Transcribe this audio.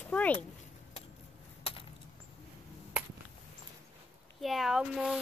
Spring. Yeah, I'm.